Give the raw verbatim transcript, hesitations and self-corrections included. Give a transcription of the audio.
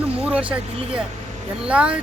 ಮೂರು ವರ್ಷ ಆಯ್ತು ಇಲ್ಲಿಗೆ ಎಲ್ಲ.